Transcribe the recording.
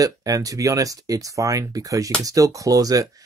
And to be honest, it's fine because you can still close it.